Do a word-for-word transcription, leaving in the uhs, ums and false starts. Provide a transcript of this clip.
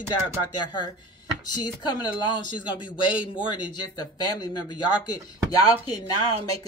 About that her. She's coming along. She's gonna be way more than just a family member. Y'all can y'all can now make